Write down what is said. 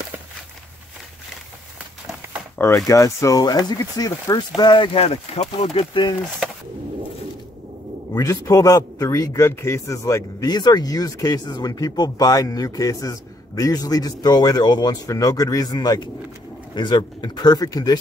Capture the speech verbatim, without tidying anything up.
Alright guys, so as you can see, the first bag had a couple of good things. We just pulled out three good cases. Like, these are used cases. When people buy new cases, they usually just throw away their old ones for no good reason. Like, these are in perfect condition.